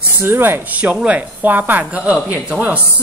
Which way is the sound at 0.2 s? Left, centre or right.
Right.